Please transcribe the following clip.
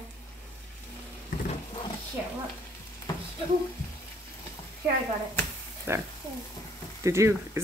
Here, look. Here, I got it. There. Did you? Is